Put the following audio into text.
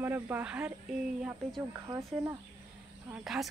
हमारा बाहर ये यहाँ पे जो घास है ना, घास।